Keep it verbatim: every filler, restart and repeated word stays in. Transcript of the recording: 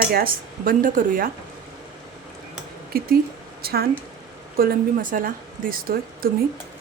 Gas बंद करूया. किती छान कोलंबी मसाला दिसतोय तुम्ही.